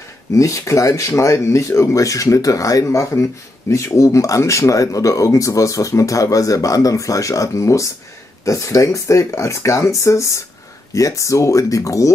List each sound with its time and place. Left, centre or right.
0.3 s speech: left